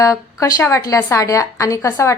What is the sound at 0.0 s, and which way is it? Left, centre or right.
A woman's voice, left.